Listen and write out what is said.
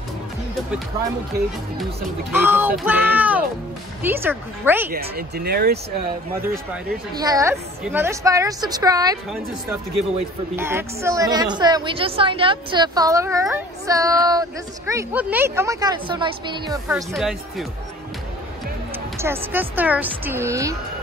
Teamed up with Primal Cages to do some of the caging stuff today as well. These are great. Yeah, and Daenerys, Mother of Spiders. Yes, Mother Spiders, subscribe. Tons of stuff to give away for people. Excellent, excellent. We just signed up to follow her, so this is great. Well, Nate, oh my God, it's so nice meeting you in person. You guys too. Jessica's thirsty.